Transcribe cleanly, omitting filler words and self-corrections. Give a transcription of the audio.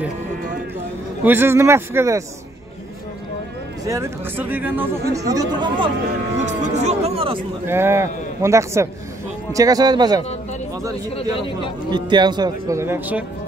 O'zingiz nima fikrdasiz? Bizlarniki qisir degandan so'ng uyda turgan bor. Ho'kiz po'kiz yo'q da arasında. Ha, bunda qisir. Nechaga so'radi bozor? Bozor 7,5 so'radi. 7,5 so'radi bozor. Yaxshi.